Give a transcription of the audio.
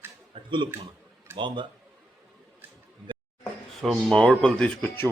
అటుకులు ఉప్మా బాగుందా? సో మామిడి పళ్ళు తీసుకొచ్చి.